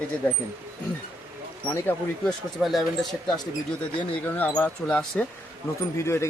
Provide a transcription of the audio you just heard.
এই যে দেখেন, অনেক আপু রিকোয়েস্ট করছে ভাই ল্যাভেন্ডার শেডটা আসলে ভিডিওতে দিন, এই কারণে আবার চলে আসছে নতুন ভিডিও। এটা।